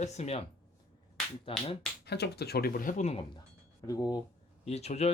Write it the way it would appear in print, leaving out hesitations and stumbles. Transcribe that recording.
뺐으면 일단은 한쪽부터 조립을 해보는 겁니다. 그리고 이 조절